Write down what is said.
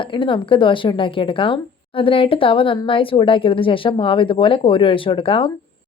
ഇനി നമുക്ക് ദോശ ഉണ്ടാക്കിയെടുക്കാം. അതിനായിട്ട് തവ നന്നായി ചൂടാക്കിയതിന് ശേഷം മാവ് ഇതുപോലെ കോരി ഒഴിച്ചു കൊടുക്കാം.